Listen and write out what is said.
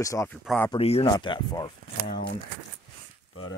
This off your property. You're not that far from town. But